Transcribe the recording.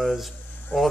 All